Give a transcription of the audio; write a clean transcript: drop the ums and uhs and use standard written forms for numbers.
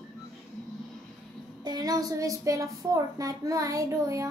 Är det någon som vill spela Fortnite med mig då ja?